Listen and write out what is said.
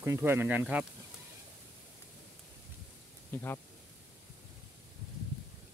ครึ่งถ้วยเหมือนกันครับ นี่ครับ